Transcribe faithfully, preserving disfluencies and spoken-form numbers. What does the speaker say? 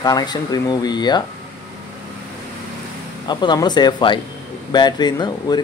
Connection remove ചെയ്യുക. അപ്പോൾ നമ്മൾ സേഫായി. ബാറ്ററിയിൽ നിന്ന് ഒരു